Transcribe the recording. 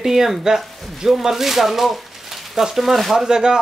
Paytm, जो मर्जी कर लो, कस्टमर हर जगह।